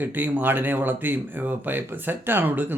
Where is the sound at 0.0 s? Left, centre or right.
Right.